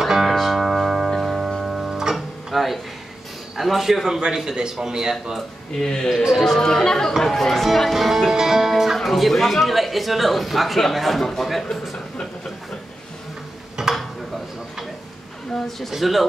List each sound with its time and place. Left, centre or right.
0.0 s music: centre
0.6 s music: centre
3.5 s speech: centre
5.7 s speech: centre
13.8 s a sound: centre
15.5 s speech: centre